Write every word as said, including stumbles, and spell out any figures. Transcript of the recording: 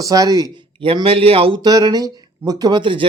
సారి MLA అవుతారని ముఖ్యమంత్రి.